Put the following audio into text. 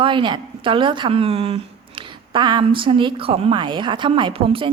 ก้อยเนี่ยจะเลือกทำ ตามชนิดของไหมค่ะ ถ้าไหมพรมเส้น